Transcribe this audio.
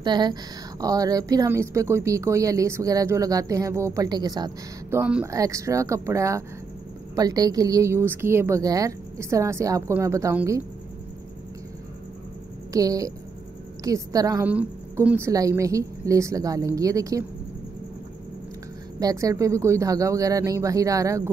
है और फिर हम इस पे कोई पीको या लेस वगैरह जो लगाते हैं वो पलटे के साथ। तो हम एक्स्ट्रा कपड़ा पलटे के लिए यूज़ किए बगैर इस तरह से आपको मैं बताऊंगी कि किस तरह हम गुम सिलाई में ही लेस लगा लेंगे। ये देखिए बैक साइड पे भी कोई धागा वगैरह नहीं बाहर आ रहा।